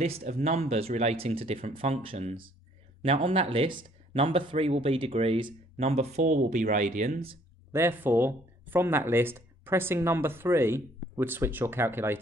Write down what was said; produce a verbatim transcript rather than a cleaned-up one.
List of numbers relating to different functions. Now on that list, number three will be degrees, number four will be radians. Therefore, from that list, pressing number three would switch your calculator.